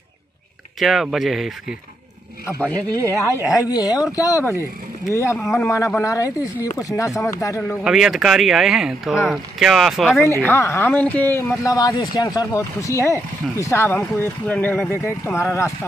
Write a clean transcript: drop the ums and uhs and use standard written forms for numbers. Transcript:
क्या वजह है इसकी? अब वजह तो ये है, हाईवे है और क्या है वजह, ये अब मनमाना बना रहे थे, इसलिए कुछ ना समझदार लोग। अभी अधिकारी आए हैं तो हाँ। क्या आश्वासन दिया? हाँ, हम इनके मतलब आज इसके अनुसार बहुत खुशी है कि साहब हमको ये पूरा निर्णय देकर तुम्हारा रास्ता।